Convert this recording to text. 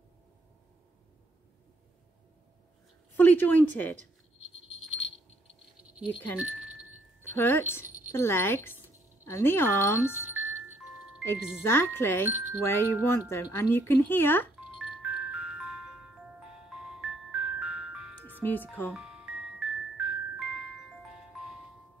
Fully jointed. You can put the legs and the arms exactly where you want them, and you can hear it's musical.